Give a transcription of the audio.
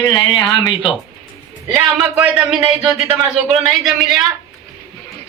લઈ લે હા મી તો. લે, આમાં કોઈ તમે નહીં જોતી, તમારો છોકરો નહીં જમી લ્યા.